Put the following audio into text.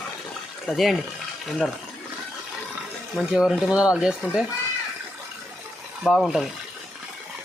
ఇట్లా చేయండి అందరు. మంచి ఎవరింటి ముందర వాళ్ళు చేసుకుంటే బాగుంటుంది.